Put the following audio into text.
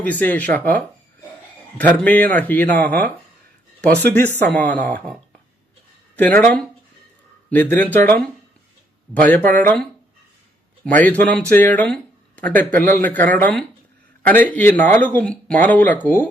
విశేష ధర్మేణ హీనాః పశుభిః సమానాః. తినడం, నిద్రించడం, భయపడడం, మైథునం చేయడం అంటే పిల్లల్ని కనడం అనే ఈ నాలుగు మానవులకు.